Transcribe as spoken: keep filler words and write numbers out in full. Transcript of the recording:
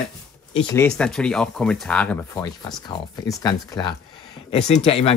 Ich lese natürlich auch Kommentare, bevor ich was kaufe, ist ganz klar. Es sind ja immer